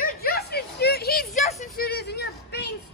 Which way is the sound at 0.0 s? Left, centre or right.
Left.